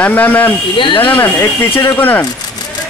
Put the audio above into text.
Ma'am ma'am ma'am Ileana ma'am एक पीछे देखो ना मैम।